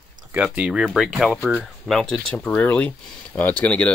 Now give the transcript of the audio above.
I've got the rear brake caliper mounted temporarily. It's going to get